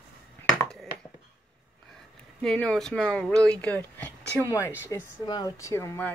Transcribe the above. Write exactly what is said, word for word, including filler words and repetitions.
Okay. They know it smells really good. Too much. It smells too much.